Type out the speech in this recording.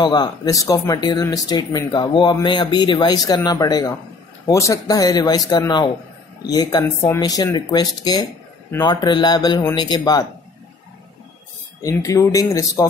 होगा risk of material misstatement का, वो अब मैं अभी रिवाइज करना पड़ेगा, हो सकता है रिवाइज करना हो ये कंफर्मेशन रिक्वेस्ट के not reliable होने के बाद, including risk of.